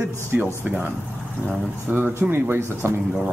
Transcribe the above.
Steals the gun. So there are too many ways that something can go wrong.